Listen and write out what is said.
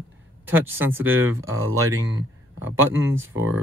Touch sensitive lighting buttons for